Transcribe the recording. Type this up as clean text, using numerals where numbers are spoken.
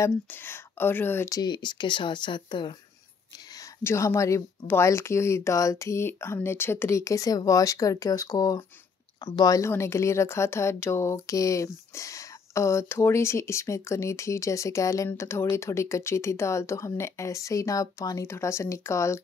और जी इसके साथ साथ जो हमारी बॉयल की हुई दाल थी, हमने अच्छे तरीके से वॉश करके उसको बॉयल होने के लिए रखा था, जो कि थोड़ी सी इसमें कनी थी, जैसे कह लें तो थोड़ी थोड़ी कच्ची थी दाल, तो हमने ऐसे ही ना पानी थोड़ा सा निकाल।